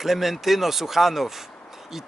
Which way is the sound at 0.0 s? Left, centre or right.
Centre.